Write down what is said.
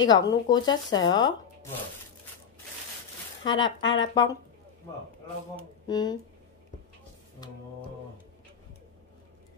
이거 누구 줬어요? 뭐? 하라봉. 뭐? 할아봉. 응. 어.